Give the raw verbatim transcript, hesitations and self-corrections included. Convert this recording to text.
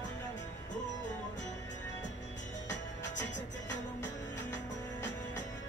Chichetekelo.